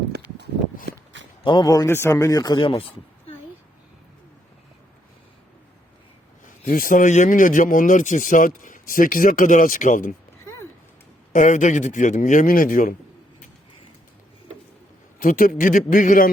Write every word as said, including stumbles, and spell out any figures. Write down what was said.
Ama bu oyunda sen beni yakalayamazsın. Hayır. Dün sana yemin ediyorum onlar için saat sekize kadar aç kaldım. Evde gidip yedim, yemin ediyorum. Tutup gidip bir gram.